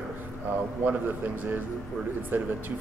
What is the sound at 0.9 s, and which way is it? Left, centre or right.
A man's voice, right.